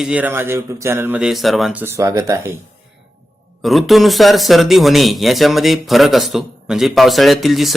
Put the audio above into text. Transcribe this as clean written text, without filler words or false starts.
माझ्या युट्यूब चॅनलमध्ये सर्वांचं स्वागत आहे. ऋतूनुसार सर्दी होणे याच्यामध्ये फरक असतो. म्हणजे पावसाळ्यातील जी